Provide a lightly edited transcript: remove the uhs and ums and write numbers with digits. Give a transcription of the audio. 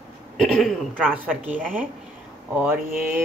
Transfer किया है। और ये।